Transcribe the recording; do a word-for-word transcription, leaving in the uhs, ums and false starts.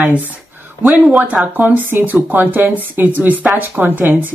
When water comes into content, it with starch content.